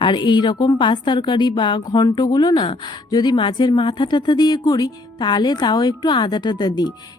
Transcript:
আর এই রকম পাঁচ তরকারি বা ঘন্টগুলো না যদি মাছের মাথা টাথা দিয়ে করি তাহলে তাও একটু আদা টাদা দিই।